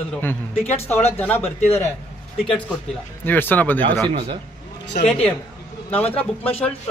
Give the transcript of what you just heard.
Tickets ತಗೊಳಕ್ ಜನ ಬರ್ತಿದಾರೆ, tickets ಕೊಡ್ತಿಲ್ಲ. ನೀವು ಎಷ್ಟು ಜನ ಬಂದಿದ್ದೀರಾ? KTM ನಮ್ಮ ಹತ್ರ ಬುಕ್ ಮೈ ಶೋ.